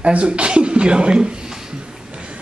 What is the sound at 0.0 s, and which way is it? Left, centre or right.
Speech, right.